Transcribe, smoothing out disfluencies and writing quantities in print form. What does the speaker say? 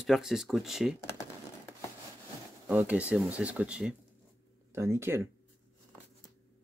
J'espère que c'est scotché. Ok, c'est bon, c'est scotché. Putain, nickel.